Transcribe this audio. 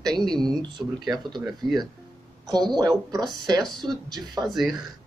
Entendem muito sobre o que é fotografia, como é o processo de fazer.